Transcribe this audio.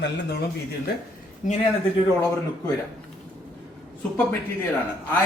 നല്ല നീളം വീതിയുണ്ട്. ഇങ്ങനെയാണ് ഇതിന്റെ ഒരു all over look വരിക. സൂപ്പർ മെറ്റീരിയൽ ആണ്.